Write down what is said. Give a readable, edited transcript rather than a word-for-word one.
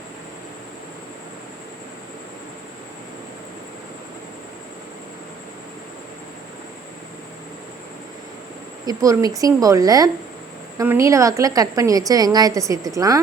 இப்போ ஒரு மிக்சிங் பவுலில் நம்ம நீல வாக்கில் கட் பண்ணி வச்ச வெங்காயத்தை சேர்த்துக்கலாம்.